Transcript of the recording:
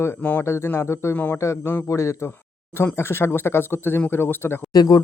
মামাটা যদি না ধরতো ওই মামাটা একদমই পড়ে যেত। প্রথম 160 বস্তা কাজ করতে যে মুখের অবস্থা দেখো।